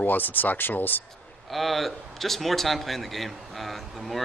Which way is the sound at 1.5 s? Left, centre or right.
Centre.